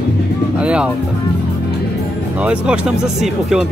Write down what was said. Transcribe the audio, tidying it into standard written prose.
Maré alta. Nós gostamos assim, porque o ambiente